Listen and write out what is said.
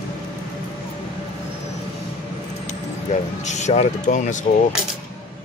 Got a shot at the bonus hole.